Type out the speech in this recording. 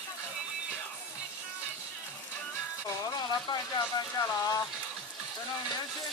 活动来半价半价了啊！这能年轻。